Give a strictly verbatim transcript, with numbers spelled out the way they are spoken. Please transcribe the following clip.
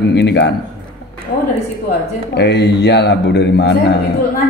Ini kan. Oh, dari situ aja, Pak. Eh iyalah Bu, dari mana? Saya itu.